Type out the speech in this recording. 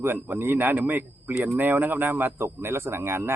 พื่อนวันนี้นะเดี๋ยวเมฆเปลี่ยนแนวนะครับนะมาตกในลักษณะงานหน้า